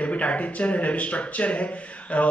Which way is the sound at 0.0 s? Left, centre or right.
Left.